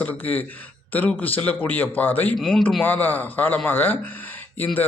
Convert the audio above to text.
தெருவுக்கு செல்லக்கூடிய பாதை 3 மாத காலமாக இந்த